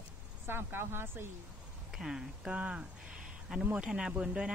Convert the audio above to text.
3954 ค่ะ ก็ อนุโมทนาบุญด้วยนะ